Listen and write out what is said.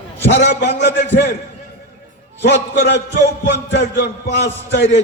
সারা বাংলাদেশের শতকরা 54 জন 5-4-এ।